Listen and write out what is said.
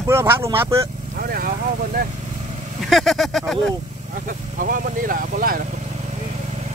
เพื่อพักลงมาเปื้อ เอาเนี่ย เอาเข้าเพิ่นได้ เอา เอาเข้ามันนี่แหละ เอาบ่ไล่หรอก